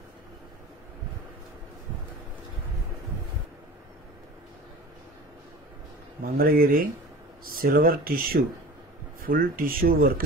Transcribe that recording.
Mangalagiri silver tissue, full tissue work.